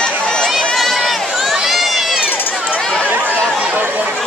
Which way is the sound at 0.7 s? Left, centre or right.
Centre.